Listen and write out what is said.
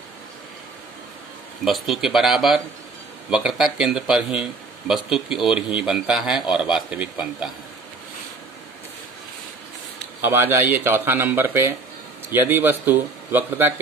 वस्तु के बराबर वक्रता केंद्र पर ही वस्तु की ओर ही बनता है और वास्तविक बनता है। अब आ जाइए चौथा नंबर पे, यदि वस्तु वक्रता।